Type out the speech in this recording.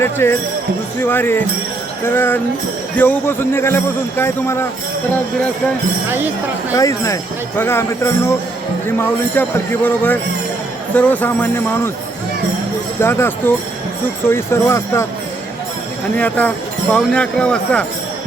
दुसरी वारी आहे, तर देहूपासून निघाल्यापासून काय तुम्हाला त्रास बिरास काय? काहीच त्रास नाही. काहीच नाही. बघा मित्रांनो, जी माऊलींच्या पालखीबरोबर सर्वसामान्य माणूस जात असतो, सुखसोयी सर्व असतात. आणि आता 10:45 वाजता.